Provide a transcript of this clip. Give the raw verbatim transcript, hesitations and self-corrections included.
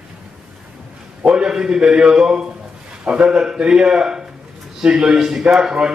Όλη αυτή την περίοδο, αυτά τα τρία συγκλονιστικά χρόνια,